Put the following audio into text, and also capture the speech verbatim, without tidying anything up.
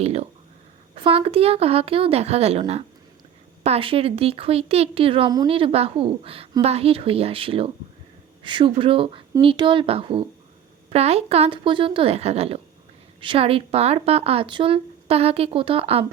ফাঁক দিয়া কাহাকেও দেখা গেল না। পাশের দিক হইতে একটি রমণীর বাহু বাহির হইয়া আসিল। শুভ্র নিটল বাহু, প্রায় কাঁধ পর্যন্ত দেখা গেল। শাড়ির পাড় বা আঁচল তাহাকে কোথাও।